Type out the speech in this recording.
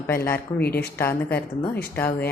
അപ്പോൾ എല്ലാവർക്കും വീഡിയോ ഇഷ്ടമാണെന്ന് കരുതുന്നു. ഇഷ്ടമാവുകയാണെങ്കിൽ.